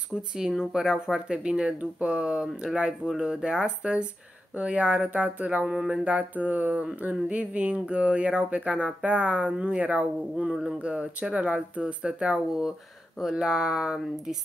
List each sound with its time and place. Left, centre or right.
0.1 s speech: centre
4.6 s a sound: right
10.6 s speech: right
13.2 s speech: centre